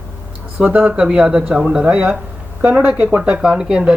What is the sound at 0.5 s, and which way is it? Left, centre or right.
Speech, right.